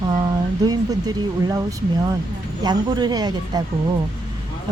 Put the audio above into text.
노인분들이 올라오시면 양보를 해야겠다고.